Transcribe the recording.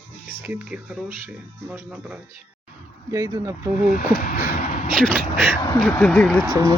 Скидки хороші, можна брати. Я йду на прогулку. Люди дивляться в.